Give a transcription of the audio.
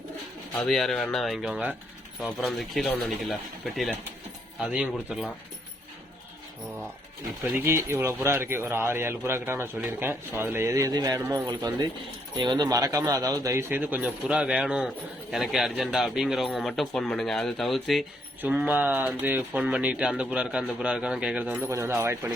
அது யார் வேணால் வாங்கிக்கோங்க. ஸோ அப்புறம் அந்த கீழே ஒன்று நிற்கல பெட்டியில், அதையும் கொடுத்துடலாம். ஸோ இப்போதைக்கு இவ்வளோ புறா இருக்குது. ஒரு 6-7 புறா கிட்ட நான் சொல்லியிருக்கேன். ஸோ அதில் எது எது வேணுமோ உங்களுக்கு வந்து நீங்கள் வந்து மறக்காமல், அதாவது தயவுசெய்து கொஞ்சம் புறா வேணும் எனக்கு அர்ஜென்ட்டாக அப்படிங்கிறவங்க மட்டும் ஃபோன் பண்ணுங்கள். அதை தவிர்த்து சும்மா வந்து ஃபோன் பண்ணிட்டு அந்த புறா இருக்கா அந்த புறா இருக்கான்னு கேட்குறது வந்து கொஞ்சம் வந்து அவாய்ட் பண்ணி.